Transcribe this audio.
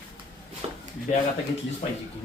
Bag आता घेतलीच पाहिजे की.